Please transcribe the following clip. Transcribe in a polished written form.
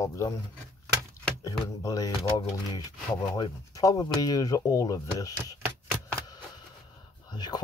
Of them, you wouldn't believe. I will probably use all of this. There's